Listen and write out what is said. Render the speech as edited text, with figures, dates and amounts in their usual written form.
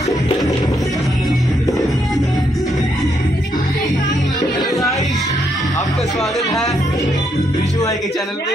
Hello guys, आपका स्वागत है विशु भाई के चैनल पे।